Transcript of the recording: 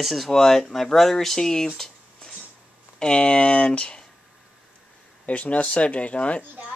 This is what my brother received, and there's no subject on it.